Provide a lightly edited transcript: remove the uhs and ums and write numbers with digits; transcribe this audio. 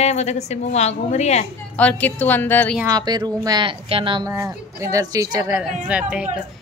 वो देखो सिमू वहाँ घूम रही है और कित्तू अंदर यहाँ पे रूम है, क्या नाम है, इधर टीचर रहते हैं।